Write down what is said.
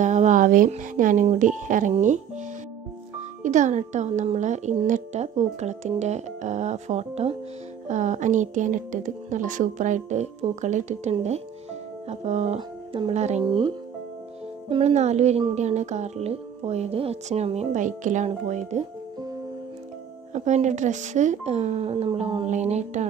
വാവയും ഞാനും കൂടി ഇറങ്ങി. ഇതാണ് കേട്ടോ നമ്മൾ ഇന്നിട്ട പൂക്കളത്തിന്റെ ഫോട്ടോ. അനിയത്തിയാണ് ഇട്ടത്. നല്ല സൂപ്പറായിട്ട് പൂക്കളം ഇട്ടിട്ടുണ്ട്. അപ്പോൾ നമ്മളിറങ്ങി. നമ്മൾ നാലുപേരും കൂടിയാണ് കാറിൽ പോയത്. അച്ഛനും അമ്മയും ബൈക്കിലാണ് പോയത്. അപ്പോൾ എന്റെ ഡ്രസ്സ് നമ്മൾ ഓൺലൈനായിട്ടാണ്.